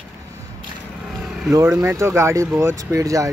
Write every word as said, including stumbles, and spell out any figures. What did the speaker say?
Load में तो गाड़ी बहुत स्पीड जा रही।